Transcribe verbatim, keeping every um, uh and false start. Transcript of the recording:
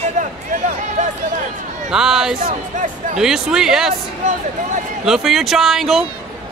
Nice. Do your sweep, yes. Look for your triangle.